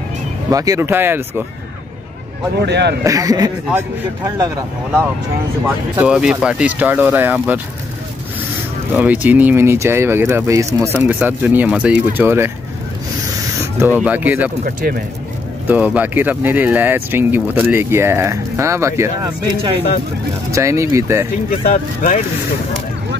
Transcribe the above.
बाकी उठा यार इसको। यार आज मुझे ठंड लग रहा था। तो अभी पार्टी स्टार्ट हो रहा है यहाँ पर। तो अभी चीनी मिनी चाय वगैरह भाई इस मौसम के साथ जो नहीं है मज़ा ही कुछ और है। तो बाकी अपने लिए लाया स्टिंग की बोतल लेके आया है। हाँ बाकी चाय नहीं पीता है, स्टिंग के साथ ब्राइट बिस्कुट।